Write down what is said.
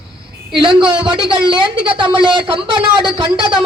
இளங்கோ வடிகள் ஏந்திக தமிழே கம்பநாடு கண்ட.